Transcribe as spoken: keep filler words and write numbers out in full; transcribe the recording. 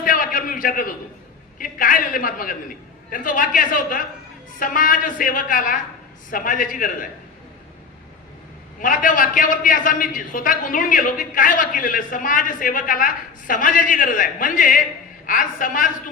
त्या वाक्यावर मी विचार करत होतो की काय लिहिलंय महात्मा गांधींनी. त्यांचं वाक्य असं होतं, समाजसेवकाला समाजाची गरज आहे. मला त्या वाक्यावरती असा मी स्वतः गोंधळून गेलो की काय वाक्य लिहिलंय, समाजसेवकाला समाजाची गरज आहे. म्हणजे आज समाज.